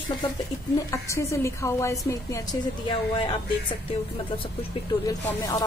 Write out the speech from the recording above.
मतलब इतने अच्छे से लिखा हुआ है इसमें, इतने अच्छे से दिया हुआ है, आप देख सकते हो कि मतलब सब कुछ पिक्टोरियल फॉर्म में। और